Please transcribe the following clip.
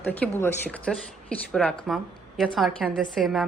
Bulaşıktır. Hiç bırakmam. Yatarken de sevmem.